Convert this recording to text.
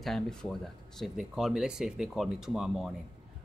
Time before that. So if they call me, let's say if they call me tomorrow morning,